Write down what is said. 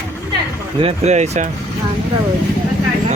ഇതിനെത്ര ആയിച്ചാ?